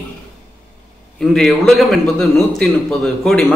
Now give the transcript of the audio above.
இன்றைய உலகம் என்பது 130 கோடி.